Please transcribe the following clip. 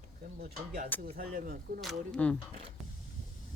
그럼 뭐 전기 안 쓰고 살려면 끊어버리고. 응.